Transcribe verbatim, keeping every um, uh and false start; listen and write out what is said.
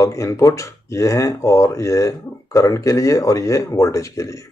Input ये हैं और ये करंट के लिए और ये वोल्टेज के लिए।